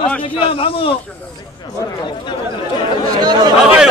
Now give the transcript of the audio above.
عمو.